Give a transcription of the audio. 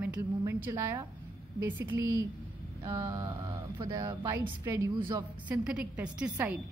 Movement चलाया, basically for the widespread use of synthetic pesticide.